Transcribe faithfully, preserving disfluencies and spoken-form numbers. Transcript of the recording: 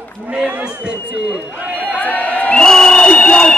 Menos P T. Mais.